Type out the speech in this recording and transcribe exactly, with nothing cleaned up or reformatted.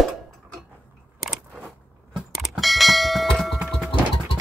(no speech)